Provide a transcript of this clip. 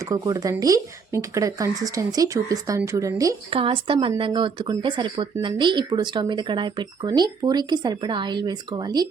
ఒత్తుకోకూడదండి. మీకు ఇక్కడ కన్సిస్టెన్సీ చూపిస్తాను చూడండి. కాస్త మందంగా ఒత్తుకుంటే సరిపోతుందండి. ఇప్పుడు స్టవ్ మీద కడాయి పెట్టుకొని పూరికి సరిపడా ఆయిల్ వేసుకోవాలి.